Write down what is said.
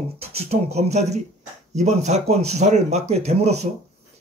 특수통 검사들이 이번 사건 수사를 맡게 됨으로써